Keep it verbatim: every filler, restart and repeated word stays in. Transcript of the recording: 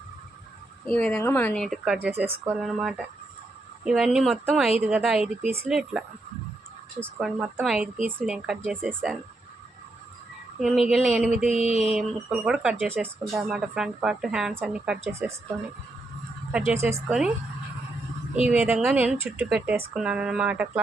ఈ విధంగా మనం నీట్గా కట్ చేసేసుకోవాలన్నమాట. ఇవన్నీ మొత్తం ఐదు కదా, ఐదు పీసులు ఇట్లా చూసుకోండి. మొత్తం ఐదు పీసులు నేను కట్ చేసేసాను. ఇక మిగిలిన ఎనిమిది ముక్కలు కూడా కట్ చేసేసుకుంటాను అనమాట. Front part, hands అన్నీ కట్ చేసేసుకొని కట్ చేసేసుకొని ఈ విధంగా నేను చుట్టు పెట్టేసుకున్నాను అనమాట.